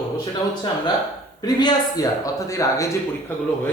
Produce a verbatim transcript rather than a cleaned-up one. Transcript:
সেটা হচ্ছে আমরা প্রিভিয়াস ইয়ার, অর্থাৎ এর আগে যে পরীক্ষাগুলো হয়েছে।